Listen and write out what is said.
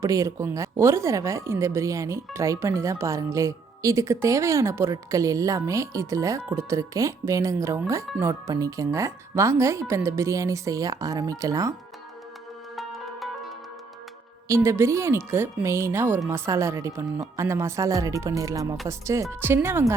அப்படி இருக்குங்க. ஒரு தடவை இந்த பிரியாணி ட்ரை பண்ணி தான் பாருங்களே. இதுக்கு தேவையான பொருட்கள் எல்லாமே இதில் கொடுத்துருக்கேன். வேணுங்கிறவங்க நோட் பண்ணிக்கோங்க. வாங்க இப்போ இந்த பிரியாணி செய்ய ஆரம்பிக்கலாம். இந்த பிரியாணிக்கு மெயினாக ஒரு மசாலா ரெடி பண்ணணும். அந்த மசாலா ரெடி பண்ணிடலாமா? ஃபஸ்ட்டு சின்ன வெங்காயம்.